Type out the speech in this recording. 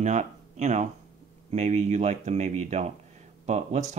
Not, you know, maybe you like them, maybe you don't. But let's talk.